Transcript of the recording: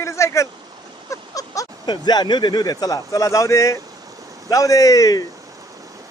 गेली सायकल. जा, नेऊ दे, नेऊ दे. चला चला, जाऊ दे, जाऊ दे.